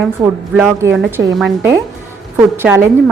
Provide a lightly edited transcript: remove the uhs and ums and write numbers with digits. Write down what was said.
Food blog ఏమైనా చేయమంటే food challenge.